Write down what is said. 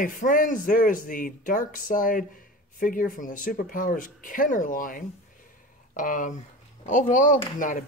My friends, there is the Darkseid figure from the Superpowers Kenner line. Overall, not a